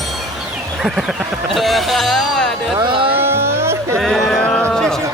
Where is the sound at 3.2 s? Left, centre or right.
Right.